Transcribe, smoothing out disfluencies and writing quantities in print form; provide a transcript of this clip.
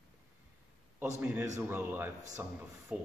Osmium is a role I've sung before.